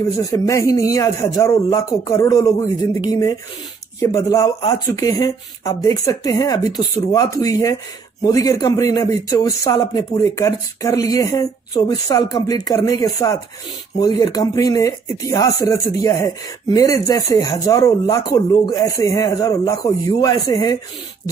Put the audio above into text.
वजह से मैं ही नहीं, आज हजारों लाखों करोड़ों लोगों की जिंदगी में ये बदलाव आ चुके हैं। आप देख सकते हैं अभी तो शुरुआत हुई है। मोदी केयर कंपनी ने अभी 24 साल अपने पूरे कर लिए हैं। 24 साल कंप्लीट करने के साथ मोदी केयर कंपनी ने इतिहास रच दिया है। मेरे जैसे हजारों लाखों लोग ऐसे हैं, हजारों लाखों युवा ऐसे हैं।